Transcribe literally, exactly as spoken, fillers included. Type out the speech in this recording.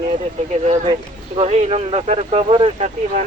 থেকে যাবে। গহীন অন্ধকার কবর সাথী।